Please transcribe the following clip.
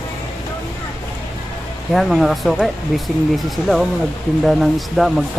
Yan mga kasuke, busy busy sila oh, nagtinda ng isda,